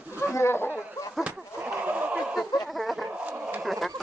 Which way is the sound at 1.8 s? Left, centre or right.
Right.